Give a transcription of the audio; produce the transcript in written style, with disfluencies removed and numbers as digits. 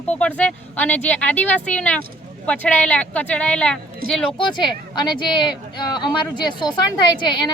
આપવો પડશે અને જે આદિવાસીઓના પછડાયેલા કચડાયેલા જે લોકો છે અને જે અમારું જે શોષણ થાય છે એના.